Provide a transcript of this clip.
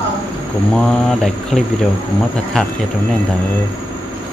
Kuv muab daim clip video kuv muab tham tham qhia rau nej ntawd.